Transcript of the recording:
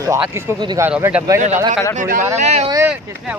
तो हाथ किसको क्यों दिखा रहे हो? अबे डब्बा ही तो डाला, कलर थोड़ी मारा है। किसने?